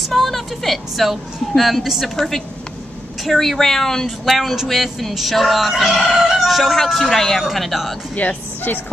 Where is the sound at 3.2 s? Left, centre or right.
Centre.